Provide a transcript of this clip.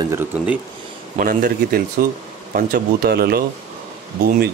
జరుగుతుంది. మనందరికీ తెలుసు, పంచభూతాలలో భూమి.